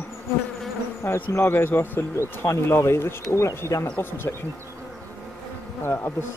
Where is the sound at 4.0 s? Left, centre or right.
Left.